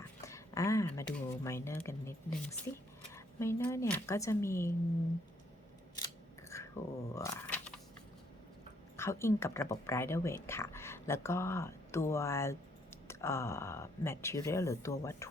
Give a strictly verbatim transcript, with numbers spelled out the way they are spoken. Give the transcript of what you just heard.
อ่ามาดู minor กันนิดนึงสิ minor เนี่ยก็จะมี เขาอิงกับระบบ Rider Waite ค่ะ แล้วก็ตัว เอ่อ material หรือตัววัตถุ